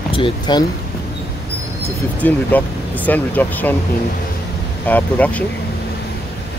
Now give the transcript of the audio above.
To a 10 to 15% reduction in production.